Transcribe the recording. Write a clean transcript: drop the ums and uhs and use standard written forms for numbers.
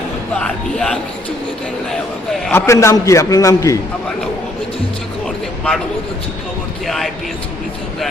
আমি আর কিছু কইতে নাই আমাকে। আপনার নাম কি? আপনার নাম কি? আমার নাম অভিজিৎ চক্রবর্তী, মানবতা চক্রবর্তী, IPS officer.